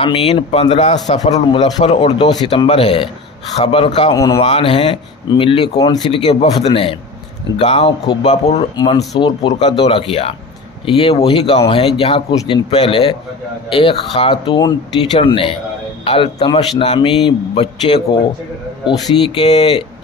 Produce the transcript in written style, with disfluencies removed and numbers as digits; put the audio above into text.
आमीन। 15 सफ़र मुज़फ़्फ़र और 2 सितंबर है। ख़बर का उन्वान है, मिल्ली कौंसिल के वफ्द ने गांव खुब्बापुर मंसूरपुर का दौरा किया। ये वही गांव है जहां कुछ दिन पहले एक ख़ातून टीचर ने अल्तमश नामी बच्चे को उसी के।